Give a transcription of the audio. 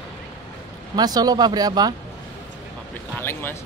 Mas, Solo pabrik apa? Pabrik kaleng, Mas.